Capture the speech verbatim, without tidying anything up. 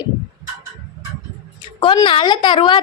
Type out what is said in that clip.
కొన్నాళ్ల తరువాత.